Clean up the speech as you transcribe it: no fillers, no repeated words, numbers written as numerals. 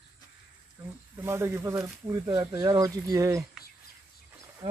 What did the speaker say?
टमाटर की फसल पूरी तरह तैयार हो चुकी है।